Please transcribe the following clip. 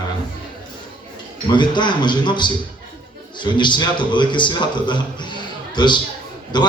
Ми вітаємо жінок всіх. Сьогодні ж свято, велике свято, да? Тож, давай.